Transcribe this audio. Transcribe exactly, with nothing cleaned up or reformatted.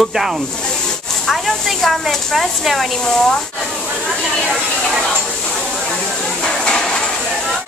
Look down. I don't think I'm in Fresno anymore.